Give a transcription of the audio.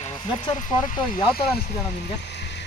ನರ್ಸರ್ product ಯಾವ ಥರ ಅನಿಸ್ತಿದೆ ಅಣ್ಣ ನಿಮಗೆ?